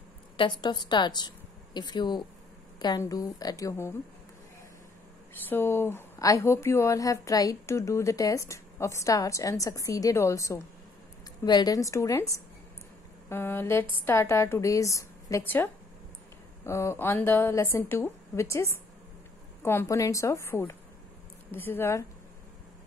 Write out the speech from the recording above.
Test of starch, if you can do at your home. So I hope you all have tried to do the test of starch and succeeded also. Well done, students. Let's start our today's lecture on the lesson 2, which is components of food. This is our